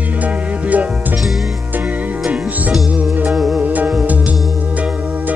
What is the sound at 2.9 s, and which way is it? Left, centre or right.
Music, right.